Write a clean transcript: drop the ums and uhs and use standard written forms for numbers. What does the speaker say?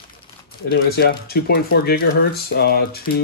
Anyways, yeah, 2.4 gigahertz, 2